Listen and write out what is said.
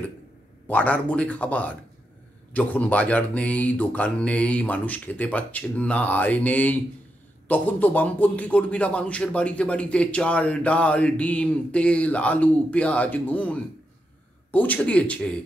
পাড়ার মোড়ে খাবার, যখন বাজার নেই, দোকান নেই, মানুষ খেতে পাচ্ছেন না, আয় নেই, তখন তো বামপন্থী কর্মীরা মানুষের বাড়িতে বাড়িতে চাল, ডাল, ডিম, তেল, আলু, পেঁয়াজ, নুন পৌঁছে দিয়েছে।